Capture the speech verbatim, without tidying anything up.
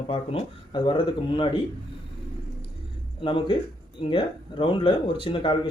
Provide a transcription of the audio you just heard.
பார்க்கணும். அது வர்றதுக்கு முன்னாடி நமக்கு இங்கே ரவுண்டில் ஒரு சின்ன கால்குலேஷன்.